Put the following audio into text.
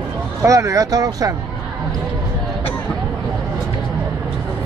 Kolla nu, jag tar också en.